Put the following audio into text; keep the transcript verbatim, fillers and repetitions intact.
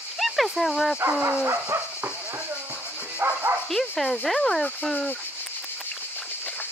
¿Qué pasa, guapo? ¿Qué pasa, guapo?